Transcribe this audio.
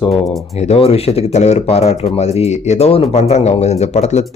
So ஏதோ ஒரு விஷயத்துக்கு தலைவர் பாராட்டுற மாதிரி ஏதோ ஒன்று பண்ணுறாங்க அவங்க இந்த படத்தில்.